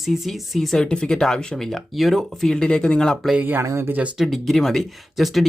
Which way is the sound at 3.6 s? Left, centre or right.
Right.